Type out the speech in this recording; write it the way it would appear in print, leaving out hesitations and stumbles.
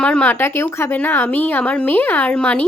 আমার মাটা কেউ খাবে না, আমি, আমার মেয়ে আর মানি।